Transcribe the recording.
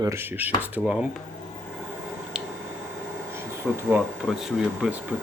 Перші 6 ламп. 600 Вт працює без питань.